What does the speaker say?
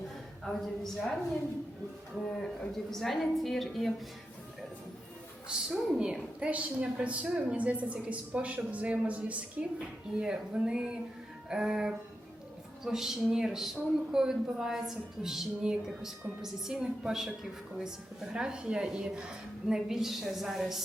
Аудіовізуальний твір. І в сумі те, з чим я працюю, мені здається, це якийсь пошук взаємозв'язків, і вони в площині рисунку відбуваються, в площині якихось композиційних пошуків, коли це фотографія, і найбільше зараз.